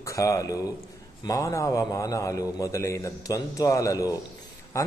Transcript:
దుఃఖాలు, మానావమానాలు మొదలైన ద్వంద్వాలలో.